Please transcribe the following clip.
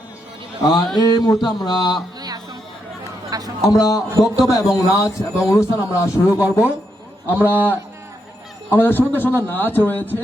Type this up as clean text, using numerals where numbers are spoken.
এই মুহূর্তে আমরা বক্তব্য এবং নাচ এবং অনুষ্ঠান আমরা শুরু করব। আমাদের সুন্দর সুন্দর নাচ রয়েছে।